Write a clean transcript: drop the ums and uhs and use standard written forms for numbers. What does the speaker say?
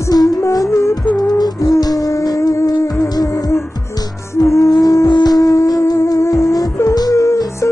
Money.